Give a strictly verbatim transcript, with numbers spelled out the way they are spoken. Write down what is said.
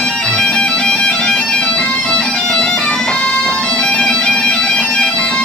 No.